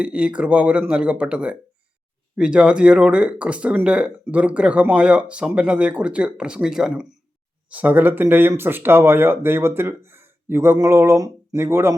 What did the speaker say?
ഈ കൃപാവരം നൽകപ്പെട്ടത്. വിജാതീയരോട് ക്രിസ്തുവിന്റെ ദുർഗ്രഹ്യമായ സമ്പന്നതയെക്കുറിച്ച് പ്രസംഗിക്കാനും. സകലത്തിന്റെയും സ്രഷ്ടാവായ ദൈവത്തിൽ യുഗങ്ങളോളം നിഗൂഢ.